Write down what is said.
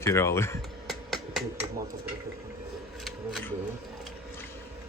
Матеріали. Масло трохи розбили.